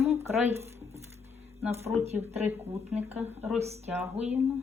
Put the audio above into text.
Край напротив трикутника розтягуємо.